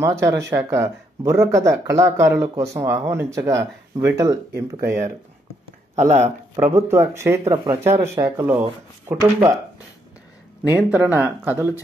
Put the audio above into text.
సమాచార శాఖ బుర్రకథ కళాకారుల కోసం ఆహ్వానించగా విఠల్ ఎంపికయ్యారు. అలా ప్రభుత్వ క్షేత్ర ప్రచార శాఖలో కుటుంబ నియంత్రణ కథలు.